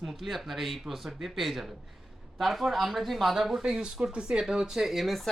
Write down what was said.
Smoothly আপনারা এই processor দিয়ে পেয়ে যাবেন। তারপর আমরা যে মাদারবোর্ডটা ইউজ করতেছি এটা হচ্ছে MSI।